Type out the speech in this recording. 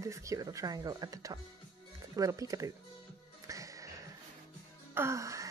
This cute little triangle at the top. It's like a little peekaboo. Oh.